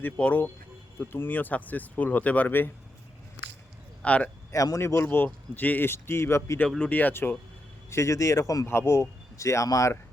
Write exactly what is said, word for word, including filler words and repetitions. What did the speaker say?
যদি পড়ো তো তুমিও সাকসেসফুল হতে পারবে। আর এমনই বলবো যে এসটি বা পিডাব্লিউডি আছো, সে যদি এরকম ভাবো যে আমার।